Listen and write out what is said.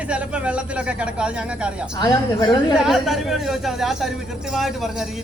ചിലപ്പോ വെള്ളത്തിലൊക്കെ കിടക്കും, അത് ഞങ്ങൾക്കറിയാം. വെള്ളം. ആ തരുമിയോട് ചോദിച്ചാൽ മതി, ആ തരുമി കൃത്യമായിട്ട് പറഞ്ഞാൽ.